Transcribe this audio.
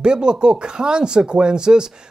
Biblical consequences.